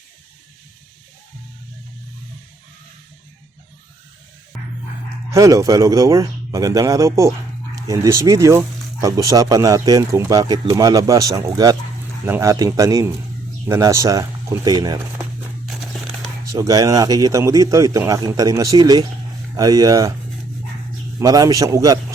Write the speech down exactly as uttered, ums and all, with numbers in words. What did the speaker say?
Hello fellow grower, magandang araw po. In this video, pag-usapan natin kung bakit lumalabas ang ugat ng ating tanim na nasa container. So gaya na nakikita mo dito, itong aking tanim na sili ay uh, marami siyang ugat.